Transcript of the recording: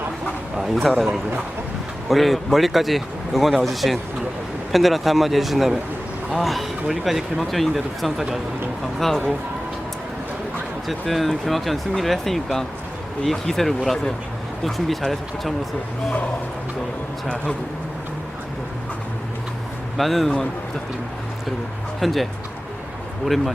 아, 인사하러 가구나. 우리 멀리까지 응원해 와주신 팬들한테 한마디 해주신다면? 아, 멀리까지 개막전인데도 부산까지 와주셔서 너무 감사하고 어쨌든 개막전 승리를 했으니까 또 이 기세를 몰아서 또 준비 잘해서 고참으로서 또 잘하고 또 많은 응원 부탁드립니다. 그리고 현재 오랜만에.